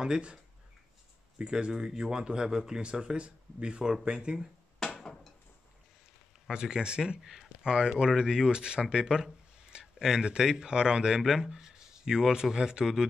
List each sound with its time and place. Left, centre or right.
1.4 s speech: right
6.5 s speech: centre